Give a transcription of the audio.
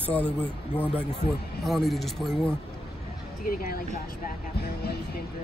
Solid with going back and forth. I don't need to just play one. To get a guy like Josh back after what he's been through.